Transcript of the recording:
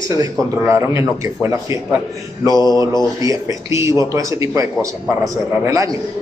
Se descontrolaron en lo que fue la fiesta, los días festivos, todo ese tipo de cosas para cerrar el año.